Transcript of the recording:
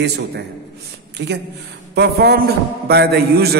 होते हैं, ठीक है, performed by the user.